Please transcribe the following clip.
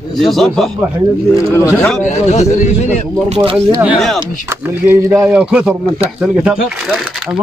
يصبح يندي بالغشب ومربوع النياب، ملقي جدايه وكثر من تحت القتب.